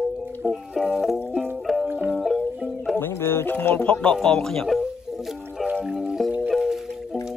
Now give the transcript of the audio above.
មិញវាឈ្មោលផុកដកកមកខ្ញាក់។